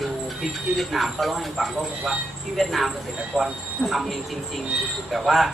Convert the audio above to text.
ดูคลิปที่เวียดนามเขาเล่าให้ฟังก็บอกว่าที่เวียดนามเกษตรกรทำเองจริง ๆ แต่ว่า